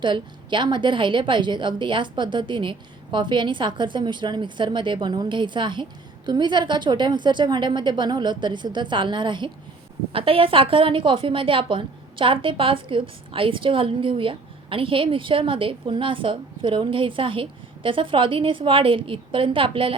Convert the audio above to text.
यामध्ये राहिले पाहिजेत. अगदी याच पद्धतीने कॉफी आणि साखरचं मिश्रण मिक्सरमध्ये बनवून घ्यायचं आहे. तुम्ही जर का छोट्या मिक्सरच्या भांड्यामध्ये बनवलं तरीसुद्धा चालणार आहे. आता या साखर आणि कॉफीमध्ये आपण 4 ते 5 क्यूब्स आईसचे घालून घेऊया आणि हे मिक्सरमध्ये पुन्हा असं फिरवून घ्यायचं आहे. त्याचा फ्रॉदीनेस वाढेल इथपर्यंत आपल्याला.